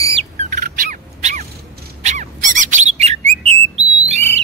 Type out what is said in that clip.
(no speech)